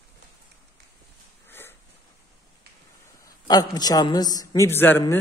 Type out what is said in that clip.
Ark bıçağımız, mibzerimiz.